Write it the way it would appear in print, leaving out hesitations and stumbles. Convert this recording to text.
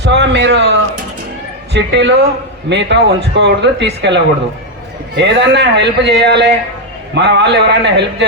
So మీరు చిట్టీలు మీతో ఉంచుకోకూడదు, తీసుకెళ్ళకూడదు. ఏదన్నా హెల్ప్ చేయాలి, మన వాళ్ళు ఎవరైనా హెల్ప్.